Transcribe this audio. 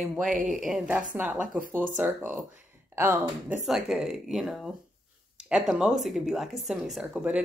way, and that's not like a full circle. It's like a, you know, at the most it could be like a semicircle, but it